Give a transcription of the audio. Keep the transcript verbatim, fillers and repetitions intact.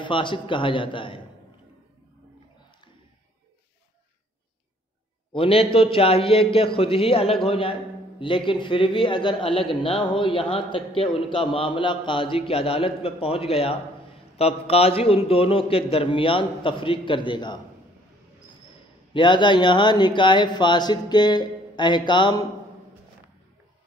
फ़ासिद कहा जाता है। उन्हें तो चाहिए कि ख़ुद ही अलग हो जाए, लेकिन फिर भी अगर अलग ना हो, यहाँ तक कि उनका मामला काजी की अदालत में पहुँच गया, तो अब काजी उन दोनों के दरमियान तफरीक कर देगा। लिहाजा यहाँ निकाह फ़ासिद के अहकाम।